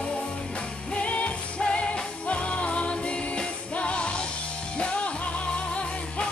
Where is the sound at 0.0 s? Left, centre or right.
Left.